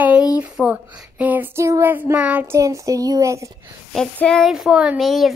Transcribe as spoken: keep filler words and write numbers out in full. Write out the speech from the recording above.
Thirty-four minutes to West Mountains to U S. It's thirty-four minutes.